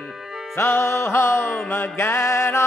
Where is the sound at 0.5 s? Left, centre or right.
Left.